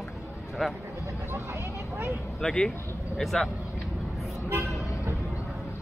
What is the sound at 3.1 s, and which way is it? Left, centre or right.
Speech, centre.